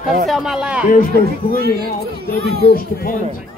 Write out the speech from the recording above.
Come sit on my lap. Bears go 3 and out. They'll be forced to punt.